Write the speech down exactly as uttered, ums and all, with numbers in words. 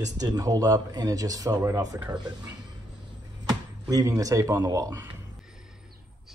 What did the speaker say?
Just didn't hold up and it just fell right off the carpet, leaving the tape on the wall.